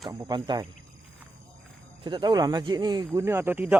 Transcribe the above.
Kampung Pantai. Saya tak tahulah masjid ni guna atau tidak.